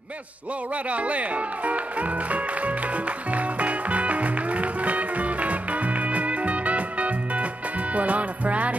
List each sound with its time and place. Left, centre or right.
0.8 s music: right